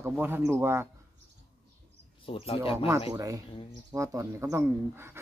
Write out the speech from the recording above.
ก็บ่ทันรู้ว่า สูตรเรา สิออกมาตัวใด เพราะว่าตอนนี้กำลัง